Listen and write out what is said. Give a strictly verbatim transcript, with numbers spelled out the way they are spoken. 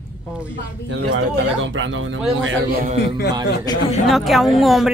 Obvio. En lugar de estarle comprando a una mujer, Mario, que le No, que a un hombre.